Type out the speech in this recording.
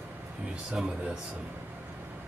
Use some of this and